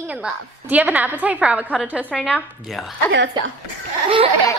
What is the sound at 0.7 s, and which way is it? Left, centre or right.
Speech, right.